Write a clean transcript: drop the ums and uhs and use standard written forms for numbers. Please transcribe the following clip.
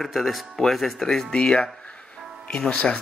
Después de 3 días y nos has